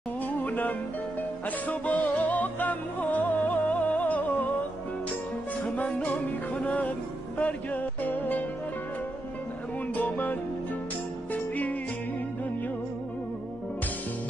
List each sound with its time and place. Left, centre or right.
0.4 s music: left
5.8 s music: left
9.9 s music: left